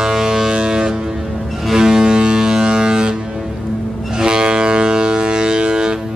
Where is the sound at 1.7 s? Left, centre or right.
Centre.